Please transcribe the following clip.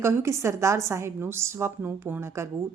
કહ્યું કે સરદાર સાહેબનું સ્વપ્ન પૂર્ણ કરવું.